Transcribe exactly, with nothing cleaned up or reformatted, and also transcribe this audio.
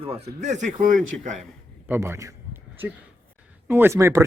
двадцять. десять хвилин чекаємо. Побачу. Чек- Ну, ось ми.